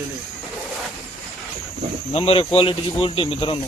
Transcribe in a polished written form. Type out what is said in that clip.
Number एक क्वालिटीची गोल्टी मित्रांनो.